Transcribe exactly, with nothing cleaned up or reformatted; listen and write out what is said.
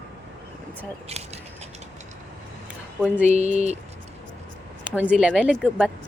ಒಂಜಿ ಒಂಜಿ ಲೆವೆಲ್ಗ್ ಬತ್.